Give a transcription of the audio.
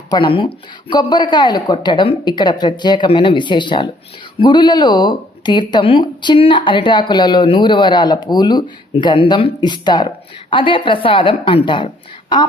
అర్పణము, కొబ్బరికాయలు కొట్టడం ఇక్కడ ప్రత్యేకమైన విశేషాలు. గుడులలో తీర్థము, చిన్న అరిటాకులలో 100 వరాల పూలు, గంధం ఇస్తారు. అదే ప్రసాదం అంటారు. ఆ.